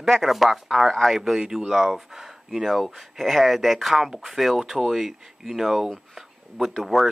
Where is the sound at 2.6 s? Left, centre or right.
Centre.